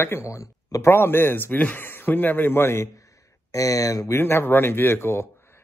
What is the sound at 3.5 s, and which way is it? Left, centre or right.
Speech, left.